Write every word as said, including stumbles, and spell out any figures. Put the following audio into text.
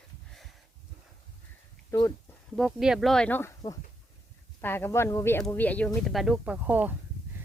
รูดบกเรียบร้อยเนาะ ปลากระบอนบเวียบเวียอยู่มีแต่ปลาดุกปลาคอ